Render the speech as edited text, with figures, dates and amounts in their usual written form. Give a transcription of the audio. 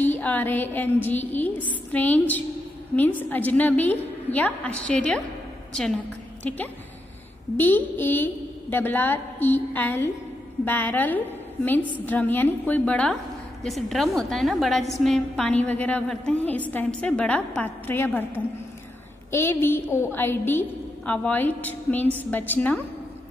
STRANGE strange means अजनबी या आश्चर्यजनक, ठीक है। BARREL barrel means drum, यानी कोई बड़ा, जैसे ड्रम होता है ना बड़ा जिसमें पानी वगैरह भरते हैं, इस टाइप से बड़ा पात्र या बर्तन। AVOID avoid means बचना।